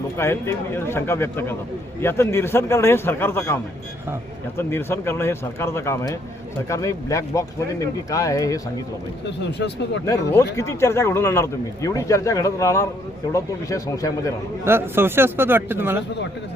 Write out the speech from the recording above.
लोक आहेत ते शंका व्यक्त करतात. याचं निरसन करणं हे सरकारचं काम आहे. याचं निरसन करणं हे सरकारचं काम आहे. सरकारने ब्लॅक बॉक्समध्ये नेमकी काय आहे हे सांगितलं पाहिजे. नाही, रोज किती चर्चा घडून आणणार तुम्ही? जेवढी चर्चा घडत राहणार तेवढा तो विषय संशयामध्ये राहणार. संशयास्पद वाटते तुम्हाला?